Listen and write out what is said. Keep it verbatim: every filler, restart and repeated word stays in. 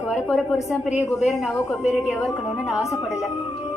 வரப்போற புருஷன் பெரிய குபேரனாவோ கொப்பேரட்டியாவோ இருக்கணும்னு நான் ஆசைப்படல.